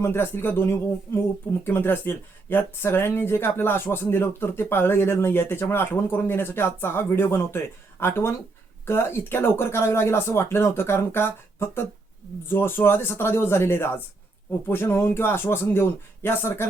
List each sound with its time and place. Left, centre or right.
0.0 s speech: left